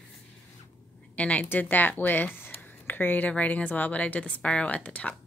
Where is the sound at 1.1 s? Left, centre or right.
Centre.